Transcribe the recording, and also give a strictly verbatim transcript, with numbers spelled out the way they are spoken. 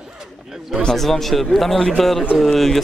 Nazywam się Damian Liber,